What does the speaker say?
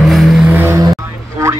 940.